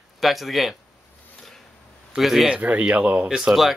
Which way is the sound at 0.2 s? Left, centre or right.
Centre.